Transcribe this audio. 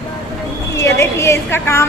ये देखिए इसका काम।